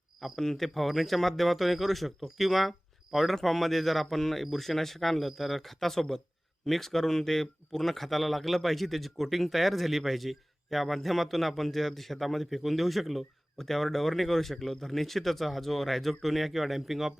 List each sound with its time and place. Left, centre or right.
0.3 s speech: centre